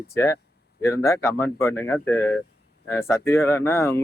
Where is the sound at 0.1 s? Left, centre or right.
Centre.